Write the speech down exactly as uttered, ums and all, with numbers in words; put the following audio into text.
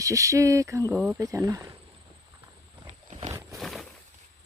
Xí xí con gỗ bây giờ nó.